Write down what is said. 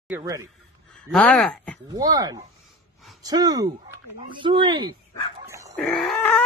Get ready. You ready? All right. 1, 2, 3.